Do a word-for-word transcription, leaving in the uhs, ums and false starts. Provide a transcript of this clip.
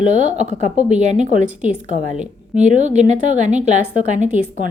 ఒక కప్పు బియ్యాన్ని కొలిచి తీసుకోవాలి. మీరు గిన్నెతో కానీ గ్లాస్తో కానీ తీసుకోండి.